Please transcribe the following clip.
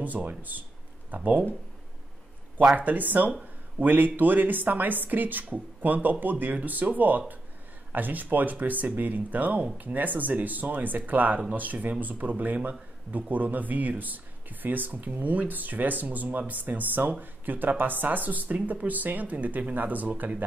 Olhos, tá bom? Quarta lição, o eleitor ele está mais crítico quanto ao poder do seu voto. A gente pode perceber então que nessas eleições, é claro, nós tivemos o problema do coronavírus, que fez com que muitos tivéssemos uma abstenção que ultrapassasse os 30% em determinadas localidades.